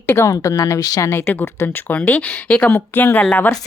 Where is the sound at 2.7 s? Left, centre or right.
Left.